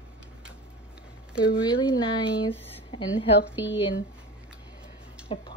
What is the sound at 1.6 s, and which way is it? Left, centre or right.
Speech, centre.